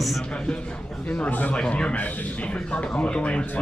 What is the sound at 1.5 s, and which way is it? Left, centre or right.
A man's voice, left.